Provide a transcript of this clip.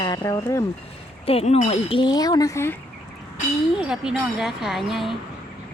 เราเริ่มแตกหน่ออีกแล้วนะคะ นี่ค่ะพี่น้องค่ะขาใหญ่